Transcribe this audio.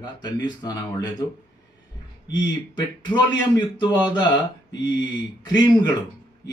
ತಣ್ಣೀರು ಸ್ನಾನ ಒಳ್ಳೆಯದು. ಈ ಪೆಟ್ರೋಲಿಯಂ ಯುಕ್ತವಾದ ಈ ಕ್ರೀಮ್ಗಳು.